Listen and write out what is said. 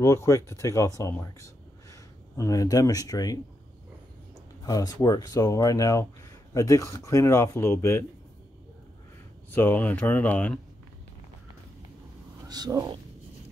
Real quick to take off saw marks. I'm going to demonstrate how this works. So right now, I did clean it off a little bit. So I'm going to turn it on. So.